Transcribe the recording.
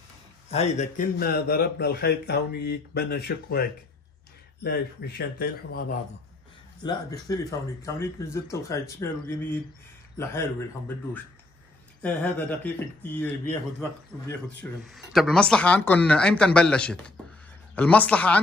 هيدا كل ما ضربنا الخيط لهونيك بدنا نشكه هيك. ليش؟ مشان تيلحوا مع بعضهم. لا بيختلف هونيك، هونيك بنزت الخيط شمال واليمين لحاله يلحم بدوش. هذا دقيق كثير، بياخذ وقت وبياخذ شغل. طيب المصلحة عندكم ايمتى بلشت؟ المصلحة.